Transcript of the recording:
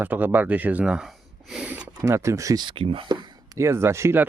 Trochę bardziej się zna na tym wszystkim. Jest zasilacz.